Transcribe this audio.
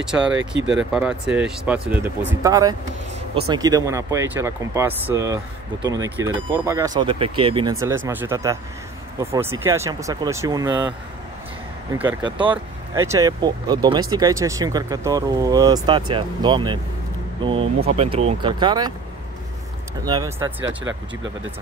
Aici are kit de reparație și spațiu de depozitare. O să închidem înapoi aici la compas butonul de închidere portbagaj sau de pe cheie, bineînțeles, majoritatea vor folosi cheia și am pus acolo și un încărcător. Aici e domestic, aici e și încărcătorul, stația, doamne, mufa pentru încărcare. Noi avem stațiile acelea cu Jeep, le vedeți.